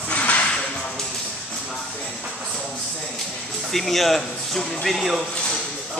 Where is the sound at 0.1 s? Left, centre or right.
Left.